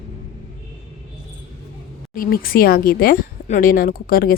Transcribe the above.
Mixie ಆಗಿದೆ ನೋಡಿ. ನಾನು ಕುಕ್ಕರ್ಗೆ.